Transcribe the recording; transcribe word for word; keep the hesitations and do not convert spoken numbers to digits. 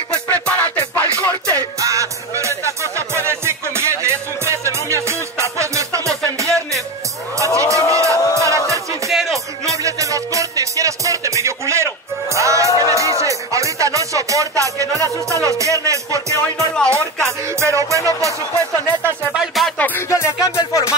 Pues prepárate pa'l corte. Ah, pero esta cosa puede ser conviene, es un trece, no me asusta, pues no estamos en viernes. Así que mira, para ser sincero, no hables de los cortes, si eres corte medio culero. Ah, ¿qué me dice? Ahorita no soporta, que no le asustan los viernes, porque hoy no lo ahorcan. Pero bueno, por supuesto, neta, se va el vato, yo le cambio el formato.